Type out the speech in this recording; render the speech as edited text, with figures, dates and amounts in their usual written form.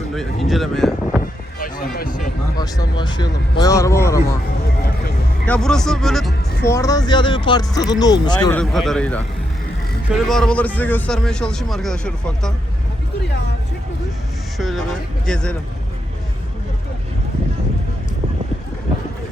Şimdi incelemeye. Baştan başlayalım. Baştan başlayalım. Bayağı araba var ama. Ya burası böyle fuardan ziyade bir parti tadında olmuş gördüğüm kadarıyla. Şöyle bir arabaları size göstermeye çalışayım arkadaşlar ufaktan. Şöyle bir gezelim.